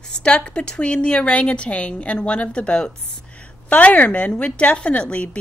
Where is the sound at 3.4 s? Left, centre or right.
Left.